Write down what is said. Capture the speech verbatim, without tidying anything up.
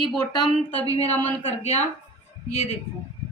Bottom, तभी मेरा मन कर गया। ये देखो।